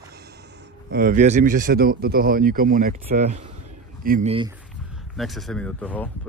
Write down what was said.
Věřím, že se do toho nikomu nechce, i my, nechce se mi do toho.